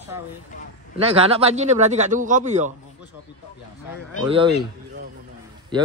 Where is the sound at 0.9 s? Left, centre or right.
Centre.